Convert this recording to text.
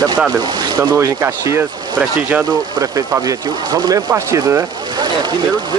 Deputado, estando hoje em Caxias, prestigiando o prefeito Fábio Gentil, são do mesmo partido, né? Primeiro dizer